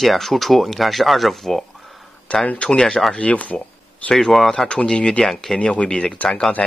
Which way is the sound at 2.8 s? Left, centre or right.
Centre.